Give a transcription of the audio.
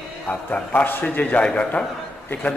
আর তার পাশে যে জায়গাটা, এখানে।